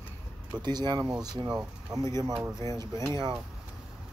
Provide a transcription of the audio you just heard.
But these animals, you know, I'm gonna get my revenge. But anyhow,